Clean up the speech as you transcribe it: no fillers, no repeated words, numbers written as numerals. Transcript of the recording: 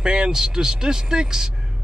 Fan statistics.